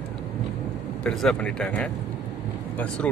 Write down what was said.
பெருசாக பண்ணிட்டாங்க. Bus route.